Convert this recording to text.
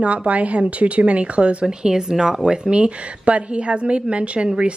Not buy him too many clothes when he is not with me, but he has made mention